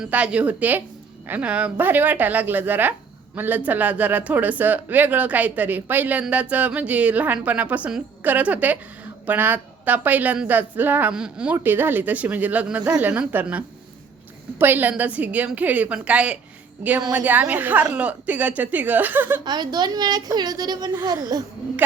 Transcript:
ताजे होते आणि भारी वाटायला लागलं जरा. म्हणलं चला जरा थोडंसं वेगळं काहीतरी. पहिल्यांदाच म्हणजे लहानपणापासून करत होते, पण आता पहिल्यांदाच लहान मोठी झाली तशी, म्हणजे लग्न झाल्यानंतर ना पहिल्यांदाच ही गेम खेळली. पण काय गेममध्ये आम्ही हारलो तिघाच्या तिघं. आम्ही दोन वेळा खेळलो तरी पण हरलो.